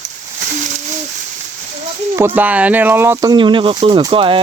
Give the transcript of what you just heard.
Puag ta nej lob lob teeb nyug nej qw qw ntawm koj.